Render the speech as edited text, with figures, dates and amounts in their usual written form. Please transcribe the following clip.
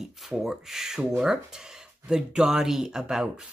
For sure. The Dottie About